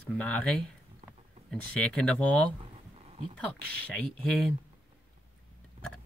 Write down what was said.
Mary. And second of all, you talk shite, hen.